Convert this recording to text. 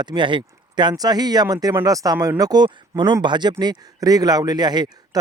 बातमी आहे. त्यांचाही या मंत्रिमंडळात समावेश नको म्हणून भाजपने रीघ लावलेली आहे.